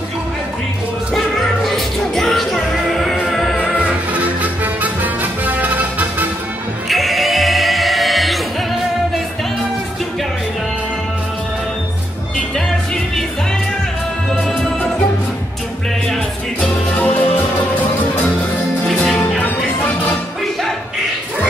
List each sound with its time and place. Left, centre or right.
1.7 s music: centre
3.5 s music: centre
6.9 s music: centre
12.5 s music: centre
14.3 s music: centre
16.9 s music: centre
19.4 s music: left